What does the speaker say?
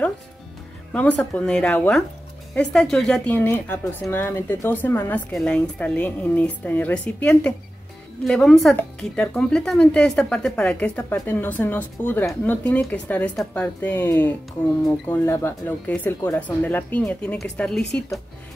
Vamos a poner agua. Esta yo ya tiene aproximadamente 2 semanas que la instalé en este recipiente. Le vamos a quitar completamente esta parte para que esta parte no se nos pudra. No tiene que estar esta parte como con lo que es el corazón de la piña, tiene que estar lisito.